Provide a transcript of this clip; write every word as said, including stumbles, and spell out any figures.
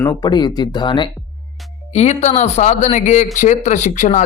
ಪಡೆಯುತ್ತಿದ್ದಾನೆ. ಈತನ ಸಾಧನೆಗೆ ಕ್ಷೇತ್ರ ಶಿಕ್ಷಣ.